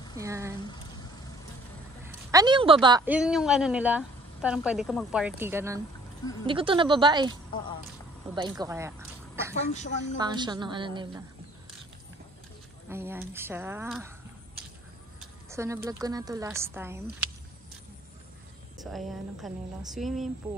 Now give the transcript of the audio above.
Ayan. Ano yung baba? Yun yung ano nila. Parang pwede ka mag-party, ganun. Hindi ko to nababa eh. Oo. Babain ko kaya. Function. Function ng ano nila. Ayan siya. So, na-vlog ko na to last time. So, ayan ang kanilang swimming pool.